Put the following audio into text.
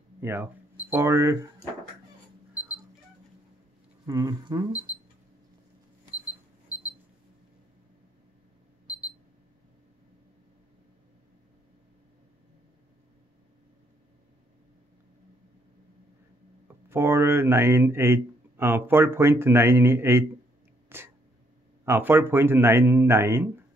Yeah, 4. 498, 4.98, 4.99.